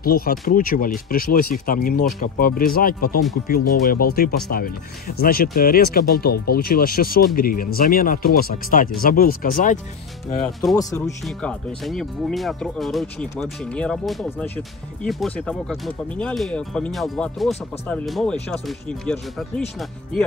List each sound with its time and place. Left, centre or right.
0.0 s speech: left
11.2 s speech: centre